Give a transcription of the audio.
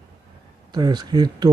Tá escrito.